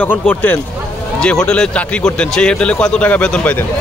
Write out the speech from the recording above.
যখন করতেন, যে হোটেলে চাকরি করতেন, সেই হোটেলে কত টাকা বেতন পাইতেন?